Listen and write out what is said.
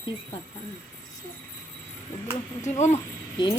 తీసుకొస్తాను. వద్దులే, తిను అమ్మ. ఎన్ని?